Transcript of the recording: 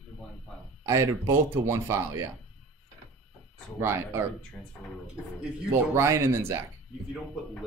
To one file. I added both to one file, yeah. So Ryan, or transfer If you don't, well, Ryan and then Zach. If you don't put.